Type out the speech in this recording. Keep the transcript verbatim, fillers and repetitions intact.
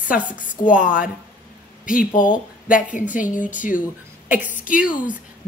Sussex Squad people that continue to excuse.